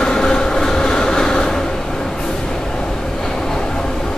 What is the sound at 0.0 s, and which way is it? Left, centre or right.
Train, centre.